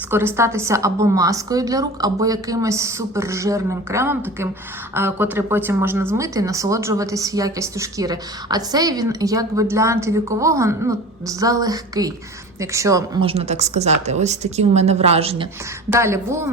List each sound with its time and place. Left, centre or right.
0.1 s a woman's voice: centre
15.9 s a woman's voice: centre